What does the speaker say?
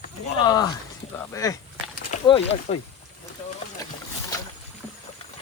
Wow, grabe. Oy, oy, oy.